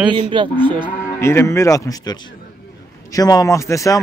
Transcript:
21 64. 21 64. Kim almaq istəsə.